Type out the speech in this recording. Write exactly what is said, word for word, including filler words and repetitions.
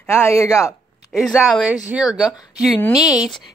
There you go. Is that is here you go. You need.